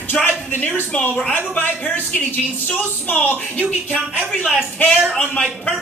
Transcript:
Drive to the nearest mall where I will buy a pair of skinny jeans so small you can count every last hair on my